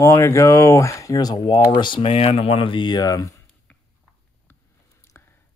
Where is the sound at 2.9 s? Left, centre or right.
Left.